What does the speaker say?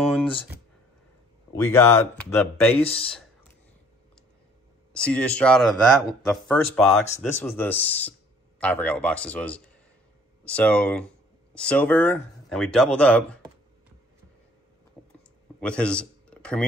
We got the base CJ Stroud out of that, the first box. This was the, I forgot what box this was. So silver, and we doubled up with his premier.